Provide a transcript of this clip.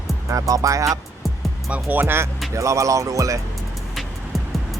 ต่อไปครับ บางโคนฮะ เดี๋ยวเรามาลองดูกันเลย